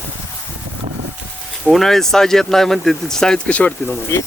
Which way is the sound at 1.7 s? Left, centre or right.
Centre.